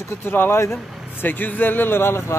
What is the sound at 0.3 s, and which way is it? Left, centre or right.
Speech, left.